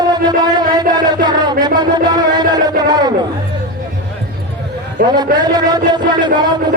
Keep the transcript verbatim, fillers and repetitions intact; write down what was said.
విభాగం వేదాలు మిమ్మల్ని వేదాలు. వాళ్ళ పేర్లు నోట్ చేసుకోండి. తర్వాత.